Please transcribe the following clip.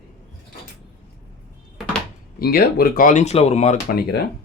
இங்கே ஒரு 1/4 இன்ச்சில் ஒரு மார்க் பண்ணிக்கிறேன்.